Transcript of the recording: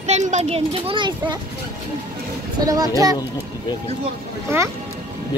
Pant বা গেঞ্জি বানাইছে। ছোট বাচ্চা। হ্যাঁ।